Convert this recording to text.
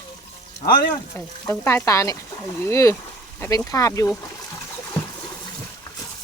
เอานี่มา เออตรงใต้ตาเนี่ยเออมันเป็นคราบอยู่